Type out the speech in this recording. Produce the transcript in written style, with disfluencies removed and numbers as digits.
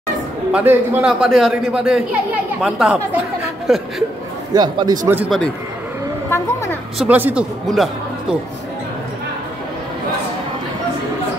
Pak De, gimana Pak De hari ini Pak De? Iya. Mantap. Ya, Pak De, sebelah situ Pak De. Kangkung mana? Sebelah situ, Bunda. Tuh.